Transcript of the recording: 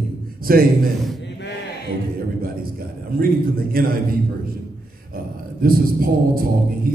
Say amen. Amen. Okay, everybody's got it. I'm reading from the NIV version. This is Paul talking. He